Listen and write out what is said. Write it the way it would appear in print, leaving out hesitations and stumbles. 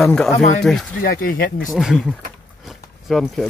An ga view te. Mistri a kei head mistri. Chuan phe.